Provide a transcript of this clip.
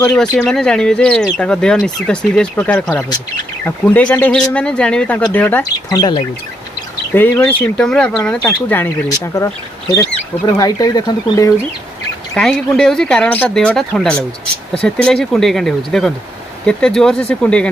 କରି ବସିବେ ମାନେ ଜାଣିବେ ଯେ ତାଙ୍କ ଦେହ ନିଶ୍ଚିତ ସିରିୟସ୍ ପ୍ରକାର ଖରାପ ଅଛି। ଆଉ କୁଣ୍ଡେଇ କାଣ୍ଡେଇ ହେବେ ମାନେ ଜାଣିବେ ତାଙ୍କ ଦେହଟା ଥଣ୍ଡା ଲାଗୁଛି। ତ ଏଇଭଳି ସିମ୍ପଟମ୍ରୁ ଆପଣମାନେ ତାଙ୍କୁ ଜାଣିପାରିବେ। ତାଙ୍କର ସେଇଟା ଉପରେ ହ୍ୱାଇଟ୍ଟା ବି ଦେଖନ୍ତୁ କୁଣ୍ଡେଇ ହେଉଛି। କାହିଁକି କୁଣ୍ଡେଇ ହେଉଛି? କାରଣ ତା ଦେହଟା ଥଣ୍ଡା ଲାଗୁଛି, ତ ସେଥିଲାଗି ସେ କୁଣ୍ଡେଇ କାଣ୍ଡେଇ ହେଉଛି। ଦେଖନ୍ତୁ କେତେ ଜୋରସେ ସେ କୁଣ୍ଡେଇ।